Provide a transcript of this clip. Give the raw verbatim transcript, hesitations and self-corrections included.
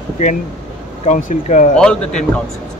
Ten council का? All the ten councils.